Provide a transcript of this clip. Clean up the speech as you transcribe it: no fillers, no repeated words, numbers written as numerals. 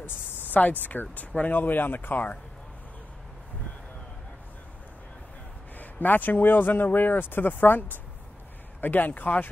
Side skirt running all the way down the car. Matching wheels in the rear as to the front. Again,